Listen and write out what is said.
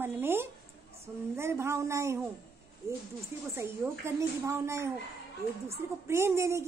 मन में सुंदर भावनाएं हो, एक दूसरे को सहयोग करने की भावनाएं हो, एक दूसरे को प्रेम देने की।